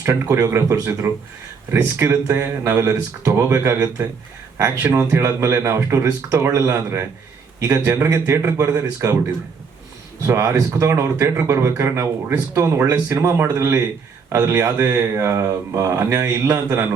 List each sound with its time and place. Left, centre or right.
0.0 s speech: right
1.0 s speech: right
2.8 s speech: right
10.2 s speech: right